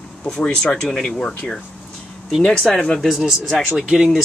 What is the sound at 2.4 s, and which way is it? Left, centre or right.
Speech, centre.